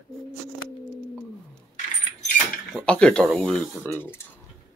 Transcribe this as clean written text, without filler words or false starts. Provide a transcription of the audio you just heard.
これ開けたら上行くという。